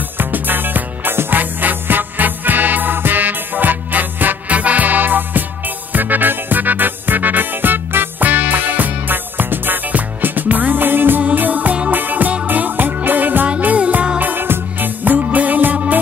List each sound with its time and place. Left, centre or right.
0.2 s music: right
4.5 s music: right
11.2 s music: right
14.2 s music: right
15.0 s music: right